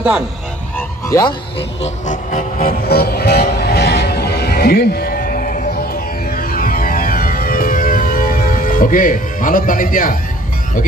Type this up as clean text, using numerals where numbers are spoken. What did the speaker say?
Ya. Nggih. Oke, manut panitia. Oke.